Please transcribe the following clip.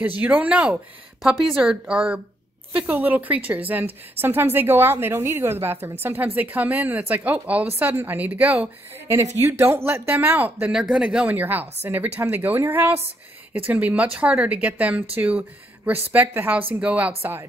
Because you don't know. Puppies are fickle little creatures, and sometimes they go out and they don't need to go to the bathroom, and sometimes they come in and it's like, oh, all of a sudden I need to go. And if you don't let them out, then they're going to go in your house. And every time they go in your house, it's going to be much harder to get them to respect the house and go outside.